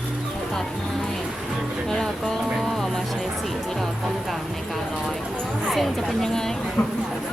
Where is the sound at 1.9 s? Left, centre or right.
Centre.